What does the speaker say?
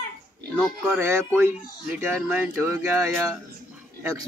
नौकर है, कोई रिटायरमेंट हो गया या एक्स।